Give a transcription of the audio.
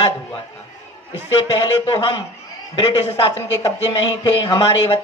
हुआ था। इससे पहले तो हम ब्रिटिश शासन के कब्जे में ही थे। हमारे।